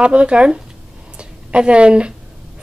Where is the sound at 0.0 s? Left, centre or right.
Right.